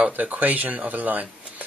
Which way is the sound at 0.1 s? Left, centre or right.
Right.